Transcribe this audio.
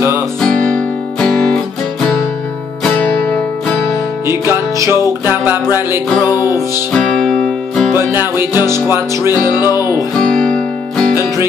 Tough. He got choked out by Bradley Groves, but now he just squats really low and drinks.